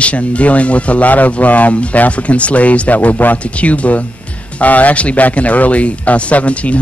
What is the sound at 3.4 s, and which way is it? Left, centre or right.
A man's voice, left.